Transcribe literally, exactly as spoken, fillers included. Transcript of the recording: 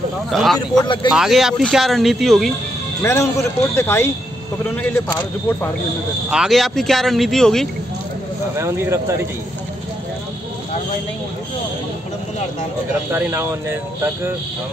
उनकी रिपोर्ट लग गई। आगे आपकी क्या रणनीति होगी? मैंने उनको रिपोर्ट दिखाई तो फिर उन्होंने के लिए फाड़ रिपोर्ट फाड़ दी उन्होंने। आगे आपकी क्या रणनीति होगी? हमें उनकी गिरफ्तारी चाहिए और गिरफ्तारी ना होने तक हम।